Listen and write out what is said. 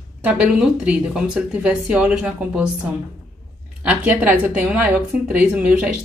Cabelo nutrido, como se ele tivesse óleos na composição. Aqui atrás eu tenho o Nioxin 3, o meu já